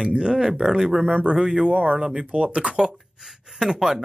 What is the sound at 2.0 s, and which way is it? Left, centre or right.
Speech, right.